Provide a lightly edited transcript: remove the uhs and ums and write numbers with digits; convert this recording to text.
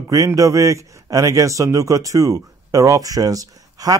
Grindavik, and again Sundhnúka 2 eruptions.